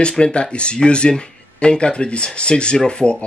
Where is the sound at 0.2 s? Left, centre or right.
Left.